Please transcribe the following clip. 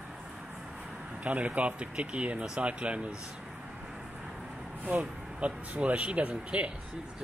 I'm trying to look after Kikki in a cyclone is, well, but well, she doesn't care. She's